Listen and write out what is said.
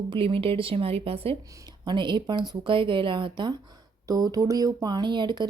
Limited છે મારી પાસે અને એ પણ સુકાઈ ગયેલા હતા, તો થોડું એવું પાણી એડ કરી.